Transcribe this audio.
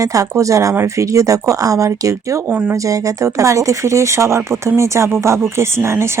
থাকো, যারা আমার ভিডিও দেখো, আবার কেউ কেউ অন্য জায়গাতেও থাকো। বাড়িতে ফিরে সবার প্রথমে যাব বাবুকে স্নানে।